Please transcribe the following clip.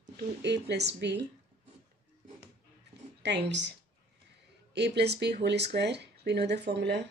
2a plus b times a plus b whole square. We know the formula.